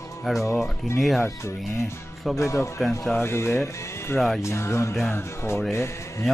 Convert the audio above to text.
အဲ့တော့ဒီနေ့ဟာဆိုရင် Tropic of Cancer ဆိုတဲ့ကရရင်စွန်းတန်းခေါ်တဲ့မြော